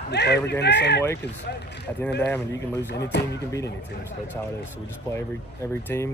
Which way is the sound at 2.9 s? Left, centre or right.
Left.